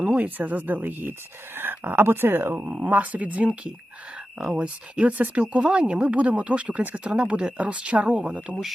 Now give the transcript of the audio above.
Планується заздалегідь, або це масові дзвінки. Ось. І оце спілкування ми будемо трошки, українська сторона буде розчарована, тому що.